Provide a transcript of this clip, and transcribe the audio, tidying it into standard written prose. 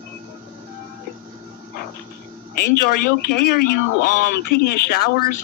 Angel, are you okay? Are you taking a shower or